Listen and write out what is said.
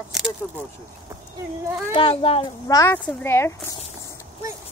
Sticker bushes. Got a lot of rocks over there. Wait.